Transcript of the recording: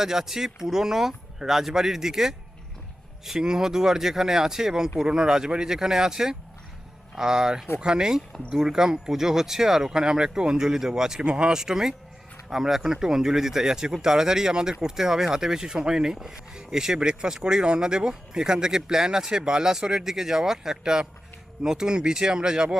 যাচ্ছি পুরনো রাজবাড়ির দিকে, সিংহদুয়ার যেখানে আছে এবং পুরনো রাজবাড়ি যেখানে আছে, আর ওখানেই দুর্গা পুজো হচ্ছে, আর ওখানে আমরা একটু অঞ্জলি দেবো। আজকে মহাঅষ্টমী, আমরা এখন একটু অঞ্জলি দিতে যাচ্ছি। খুব তাড়াতাড়ি আমাদের করতে হবে, হাতে বেশি সময় নেই। এসে ব্রেকফাস্ট করেই রওনা দেবো। এখান থেকে প্ল্যান আছে বালাসোরের দিকে যাওয়ার, একটা নতুন বিচে আমরা যাব।